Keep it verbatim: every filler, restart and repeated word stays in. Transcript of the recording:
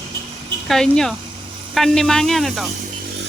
കഴിഞ്ഞോ? കണ്ണിമാങ്ങയാണ് കേട്ടോ.